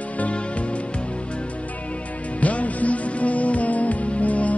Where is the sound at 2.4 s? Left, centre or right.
Left.